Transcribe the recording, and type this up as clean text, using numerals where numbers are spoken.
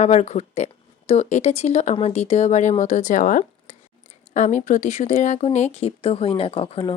আবার ঘুরতে। তো এটা ছিল আমার দ্বিতীয়বারের মতো যাওয়া। আমি প্রতিশোধের আগুনে ক্ষিপ্ত হই না কখনো।